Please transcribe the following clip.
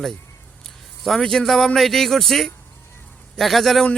নাই। তো আমি চিন্তা ভাবনা এটাই করছি, 1000-এ।